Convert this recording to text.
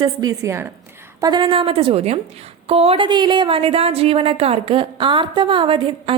HSBC ആണ്. 11-ാമത്തെ ചോദ്യം, കോടതിയിലെ വനിതാ ജീവനക്കാർക്ക് ആർത്തവ അവധി.